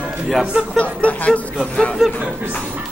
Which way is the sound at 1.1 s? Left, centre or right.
Left.